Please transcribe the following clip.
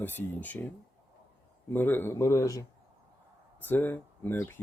На всі інші мережі. Це необхідно.